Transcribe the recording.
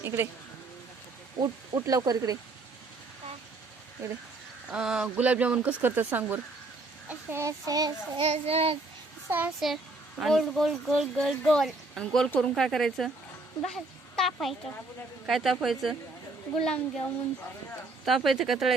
इकडे उठ, उठ लवकर इकडे इकडे. गुलाबजामुन कसं करतात सांग बरं. असे असे असे असे असं असे गोल गोल गोल गोल गोल. आणि गोल करून काय करायचं? बाहेर तापायचं. काय तापायचं? गुलाबजामुन. तापायचं का तळायचं?